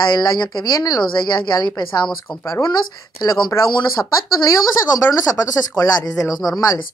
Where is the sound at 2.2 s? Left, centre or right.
Left.